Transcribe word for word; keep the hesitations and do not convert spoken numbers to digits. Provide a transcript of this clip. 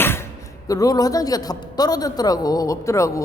그 롤 화장지가 다 떨어졌더라고. 없더라고.